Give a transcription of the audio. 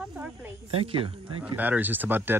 Thank you. Thank you. Battery's just about dead.